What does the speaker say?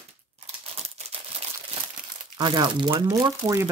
I got one more for you,